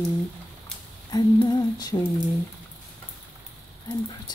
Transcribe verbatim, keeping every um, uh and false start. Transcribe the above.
You and nurture you and protect.